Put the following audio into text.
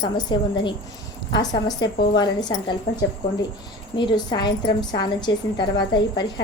సమస్య ఉందని, ఆ సమస్య పోవాలని సంకల్పం చెప్పుకోండి. మీరు సాయంత్రం స్నానం చేసిన తర్వాత ఈ పరిహారం.